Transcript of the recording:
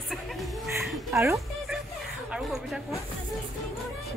আৰু? আৰু কবিতা কোৱা।